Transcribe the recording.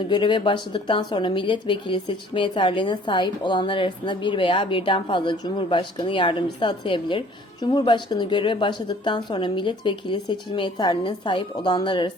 Göreve başladıktan sonra milletvekili seçilme yeterliliğine sahip olanlar arasında bir veya birden fazla Cumhurbaşkanı yardımcısı atayabilir. Cumhurbaşkanı göreve başladıktan sonra milletvekili seçilme yeterliliğine sahip olanlar arasında.